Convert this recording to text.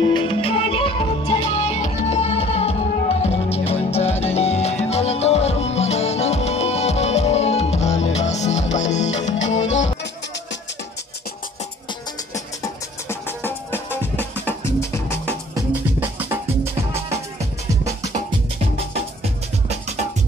Ki manta da ni, alƙawarin mana nan ba mu ba saɓani ko da.